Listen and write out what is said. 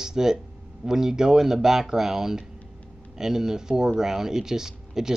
That when you go in the background and in the foreground, it just